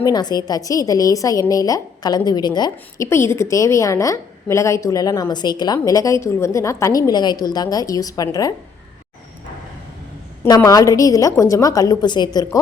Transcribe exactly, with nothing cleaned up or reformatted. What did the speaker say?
நான் சேர்த்தாச்சு. இதை லேசாக எண்ணெயில் கலந்து விடுங்க. இப்போ இதுக்கு தேவையான மிளகாய் தூளெல்லாம் நாம் சேர்க்கலாம். மிளகாய் தூள் வந்து நான் தனி மிளகாய் தூள் தாங்க யூஸ் பண்ணுறேன். நம்ம ஆல்ரெடி இதில் கொஞ்சமாக கல்லுப்பு சேர்த்துருக்கோம்.